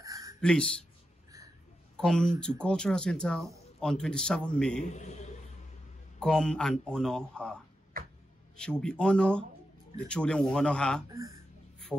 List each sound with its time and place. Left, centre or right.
0.0 s a sound: centre
0.4 s speech: centre
2.0 s speech: centre
4.8 s a man's voice: left
6.1 s speech: centre
11.9 s music: centre